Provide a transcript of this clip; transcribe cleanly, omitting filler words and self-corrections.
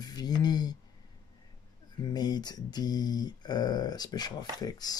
Vini made the special effects.